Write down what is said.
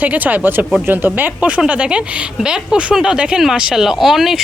থেকে 6 বছর পর্যন্ত। ব্যাক পোর্শনটা দেখেন, ব্যাক পোর্শনটাও দেখেন মাশাআল্লাহ অনেক।